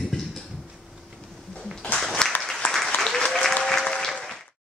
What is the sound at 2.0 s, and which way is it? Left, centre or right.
Applause, centre.